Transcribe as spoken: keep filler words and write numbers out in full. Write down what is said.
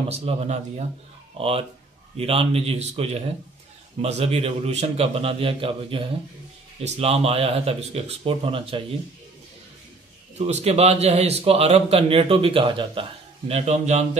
मसला बना दिया और ईरान ने जो इसको जो है मजहबी रेवोल्यूशन का बना दिया कि अब जो है इस्लाम आया है तब इसको एक्सपोर्ट होना चाहिए। तो उसके बाद जो है इसको अरब का नेटो भी कहा जाता है। नेटो हम जानते।